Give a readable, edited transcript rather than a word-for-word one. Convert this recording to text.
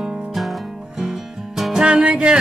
Time to get.